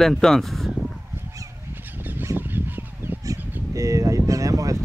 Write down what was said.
Entonces. Ahí tenemos el